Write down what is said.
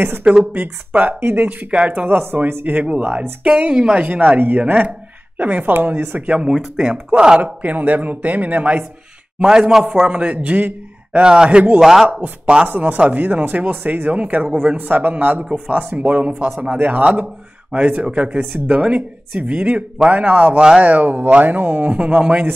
Pelo Pix para identificar transações irregulares. Quem imaginaria, né? Já venho falando isso aqui há muito tempo. Claro, quem não deve não teme, né? Mas mais uma forma de regular os passos da nossa vida. Não sei vocês, eu não quero que o governo saiba nada do que eu faço, embora eu não faça nada errado. Mas eu quero que ele se dane, se vire, vai numa mãe de